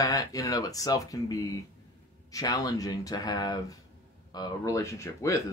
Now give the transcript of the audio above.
That in and of itself can be challenging to have a relationship with.